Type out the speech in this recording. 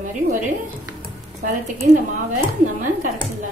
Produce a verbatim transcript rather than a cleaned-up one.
மாதிரி ஒரு பதத்துக்கு இந்த மாவை நம்ம கரைச்சிடலாம்.